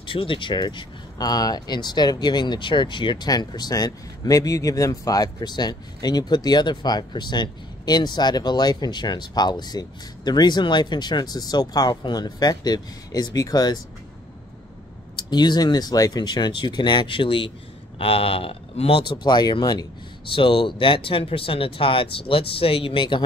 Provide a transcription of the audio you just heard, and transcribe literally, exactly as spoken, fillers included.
To the church, uh, instead of giving the church your ten percent, maybe you give them five percent and you put the other five percent inside of a life insurance policy. The reason life insurance is so powerful and effective is because using this life insurance, you can actually, uh, multiply your money. So that ten percent of tithes, let's say you make a